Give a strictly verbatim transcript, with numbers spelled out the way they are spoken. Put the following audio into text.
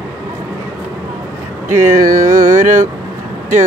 Do, do, do.